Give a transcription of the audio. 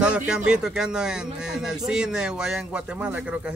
Los que han visto que ando en el cine o allá en Guatemala, creo que.